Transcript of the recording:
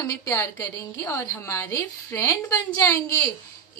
हमें प्यार करेंगे और हमारे फ्रेंड बन जाएंगे।